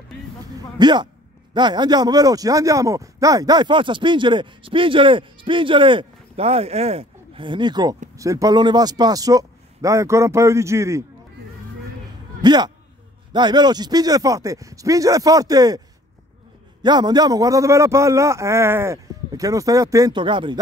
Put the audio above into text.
Via! Dai, andiamo, veloci, andiamo! Dai, dai, forza, spingere, spingere, spingere! Dai, Nico, se il pallone va a spasso, dai, ancora un paio di giri. Via! Dai, veloci, spingere forte, spingere forte! Andiamo, andiamo, guarda dov'è la palla! Perché non stai attento, Gabri.